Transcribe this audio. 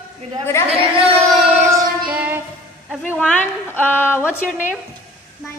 Good afternoon. Okay, everyone, what's your name? My